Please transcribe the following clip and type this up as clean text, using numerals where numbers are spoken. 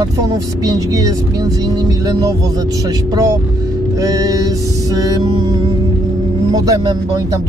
Smartfonów z 5G jest m.in. Lenovo Z6 Pro z modemem, bo oni tam